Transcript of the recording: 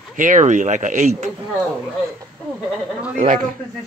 Hairy like an ape. Like.